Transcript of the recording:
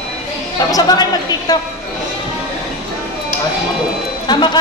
Tapos ba kayo mag-TikTok? Tama ka.